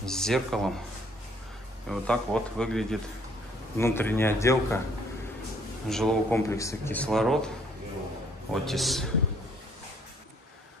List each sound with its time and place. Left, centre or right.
0.0 s speech: centre
1.9 s a man's voice: centre
5.9 s speech: centre
8.6 s speech: centre